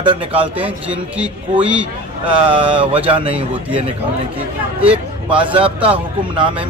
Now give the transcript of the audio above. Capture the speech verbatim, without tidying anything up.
Order निकालते हैं जिनकी कोई आ, वजह नहीं होती है निकालने की। एक बाज़ाब्ता हुक्मनामे।